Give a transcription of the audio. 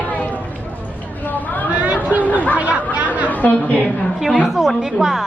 มาคิวหนึ่งขยับยังอ่ะ โอเคค่ะ คิวที่ศูนย์ดีกว่า